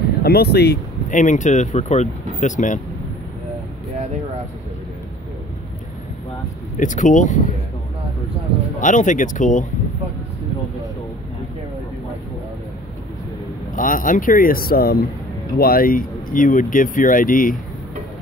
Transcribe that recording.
I'm mostly aiming to record this man. Yeah, they harass us every day. It's cool. It's cool? Yeah. I don't think it's cool. It's fucking stupid, but we can't really do much about it. I'm curious why you would give your ID.